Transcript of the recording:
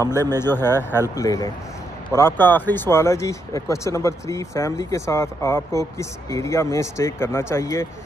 मामले में जो है हेल्प ले लें। और आपका आखिरी सवाल है जी, question number 3, family के साथ आपको किस एरिया में स्टे करना चाहिए?